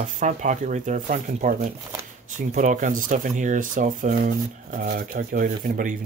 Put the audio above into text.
Front pocket right there, front compartment. So you can put all kinds of stuff in here, cell phone, calculator if anybody even